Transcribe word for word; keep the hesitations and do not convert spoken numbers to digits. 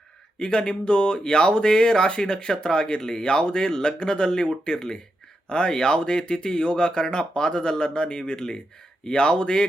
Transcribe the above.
ಈಗ ನಿಮ್ಮದು ಯಾವುದೇ ರಾಶಿ ನಕ್ಷತ್ರ ಆಗಿರಲಿ, ಯಾವುದೇ ಲಗ್ನದಲ್ಲಿ ಹುಟ್ಟಿರಲಿ, ಯಾವುದೇ ತಿಥಿ ಯೋಗ ಕರಣ ಪಾದದಲ್ಲನ್ನು ನೀವಿರಲಿ, ಯಾವುದೇ.